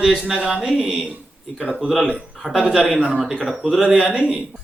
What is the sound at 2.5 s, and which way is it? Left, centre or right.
Speech, right.